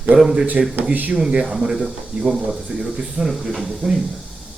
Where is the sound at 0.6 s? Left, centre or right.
Centre.